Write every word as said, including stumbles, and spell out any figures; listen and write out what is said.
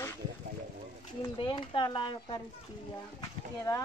Inventa la Eucaristía, que da.